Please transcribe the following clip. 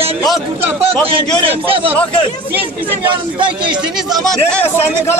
Bak burada bak, Bakın görün. Bakın. Siz bizim yanımızda geçtiğiniz zaman Nerede sendikalar?